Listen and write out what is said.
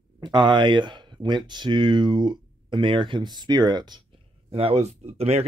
I went to American Spirit, and that was American.